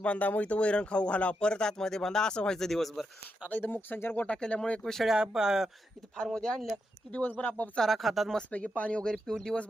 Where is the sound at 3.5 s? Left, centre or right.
Left.